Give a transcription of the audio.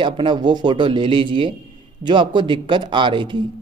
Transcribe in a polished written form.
अपना वो फ़ोटो ले लीजिए जो आपको दिक्कत आ रही थी।